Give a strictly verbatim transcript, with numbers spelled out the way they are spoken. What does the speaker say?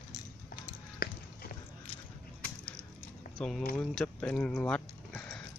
ตรงนู้นจะเป็นวัด